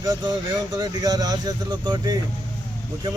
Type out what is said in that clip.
రేవంత్ రెడ్డి గారి ఆశీస్సులతోటి ముఖ్యమంత్రి.